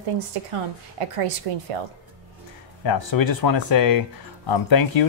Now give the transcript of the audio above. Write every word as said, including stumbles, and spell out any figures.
Things to come at Christ Greenfield. Yeah, so we just want to say um, thank you.